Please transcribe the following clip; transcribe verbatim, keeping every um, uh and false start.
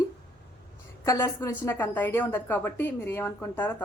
Colours గురించి నాకు అంత ఐడియా ఉండదు కాబట్టి మీరు ఏమనుకుంటారో.